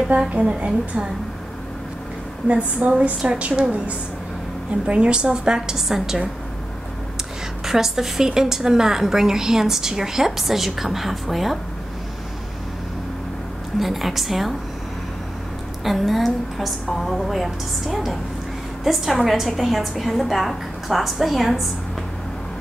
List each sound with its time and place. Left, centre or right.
0.3 s a woman's voice: right
2.4 s a woman's voice: right
4.8 s a woman's voice: right
7.6 s a woman's voice: centre
13.7 s a woman's voice: centre
15.8 s a woman's voice: centre